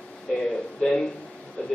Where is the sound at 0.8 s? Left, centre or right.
Centre.